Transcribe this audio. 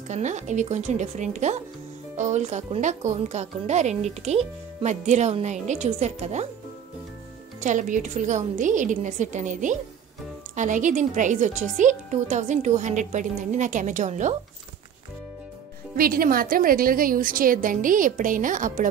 కన్నా ఇవి కొంచెం డిఫరెంట్గా ఓవల్ కాకుండా కోన్ కాకుండా రెండిటికి మధ్యలో ఉన్నాయండి. చూసారు కదా, చాలా బ్యూటిఫుల్గా ఉంది ఈ డిన్నర్ సెట్ అనేది. అలాగే దీని ప్రైస్ వచ్చేసి 2200 పడిందండి నాకు అమెజాన్లో. వీటిని మాత్రం రెగ్యులర్గా యూస్ చేయొద్దండి, ఎప్పుడైనా అప్పుడప్పుడు.